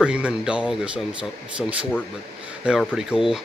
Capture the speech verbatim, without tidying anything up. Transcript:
Screaming dog of some, some, some sort, but they are pretty cool.